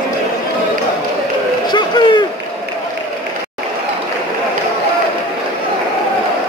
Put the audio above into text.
شقي.